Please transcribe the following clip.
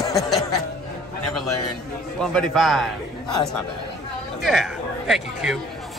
I never learned. 155. Oh, that's not bad. Yeah. Thank you, Q.